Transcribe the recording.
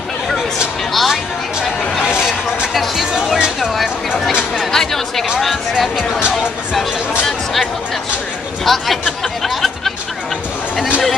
Poke her with some nails. I think that would be appropriate. Now, she's a lawyer, though. I hope you don't take offense. I don't take offense. There are bad people in all professions. I hope that's true. It has to be true. And then there